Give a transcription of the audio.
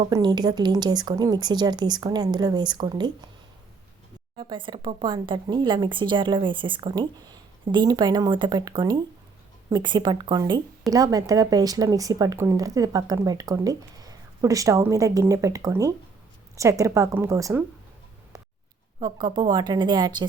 పప్పు నీట్గా క్లీన్ చేసుకొని మిక్సీ జార్ తీసుకొని అందులో వేసుకోండి. పెసరపప్పు అంతటిని ఇలా మిక్సీ జార్లో వేసేసుకొని దీనిపైన మూత పెట్టుకొని మిక్సీ పట్టుకోండి. ఇలా మెత్తగా పేస్ట్లో మిక్సీ పట్టుకున్న తర్వాత ఇది పక్కన పెట్టుకోండి. ఇప్పుడు స్టవ్ మీద గిన్నె పెట్టుకొని చక్కెర పాకం కోసం ఒక కప్పు వాటర్ అనేది యాడ్ చేసి.